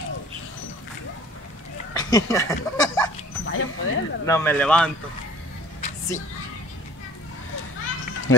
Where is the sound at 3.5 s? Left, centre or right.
Left.